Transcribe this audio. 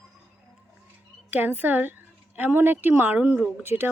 Cancer এমন একটি মারণ রোগ যেটা।